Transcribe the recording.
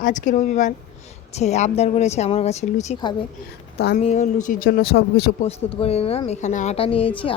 আজকে রবিবার, ছেলে আবদার করেছে আমার কাছে লুচি খাবে, তো আমিও লুচির জন্য সব কিছু প্রস্তুত করে নিলাম। এখানে আটা নিয়েছি।